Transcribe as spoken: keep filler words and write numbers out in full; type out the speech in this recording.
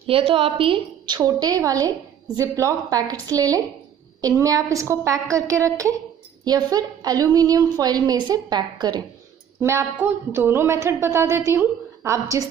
या तो आप ये छोटे वाले जिपलॉक पैकेट्स ले लें, इनमें आप इसको पैक करके रखें, या फिर एल्यूमिनियम फॉइल में इसे पैक करें। मैं आपको दोनों मेथड बता देती हूँ, आप जिस।